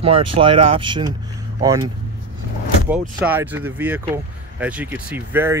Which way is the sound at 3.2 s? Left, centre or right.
Centre.